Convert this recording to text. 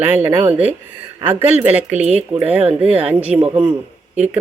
இல்லைனா வந்து அகல் விளக்குலேயே கூட வந்து 5 முகம் இருக்கிற.